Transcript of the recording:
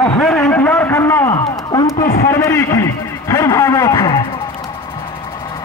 फिर इंतजार करना 29 फरवरी की, फिर भागवत है।